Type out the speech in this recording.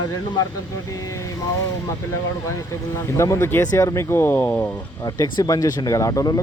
2 మార్కులతోటి మా పిల్లగాడు కానిస్టేబుల్. ఇంతకుముందు కేసీఆర్ మీకు ట్యాక్సీ బంద్ చేసిండు కదా ఆటోలలో.